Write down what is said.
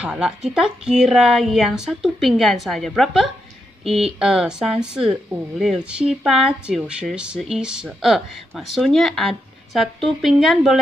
好了， kita kira yang satu pinggan saja. Berapa? 1、2、3、4、5、6、7、8、9、10、11、12. Maksudnya satu pinggan boleh.